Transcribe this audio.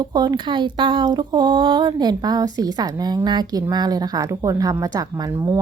ทุกคนไข่เต่าทุกคนเห็นเปล่าสีสันแม่งน่ากินมากเลยนะคะ ทุกคนทำมาจากมันม่วง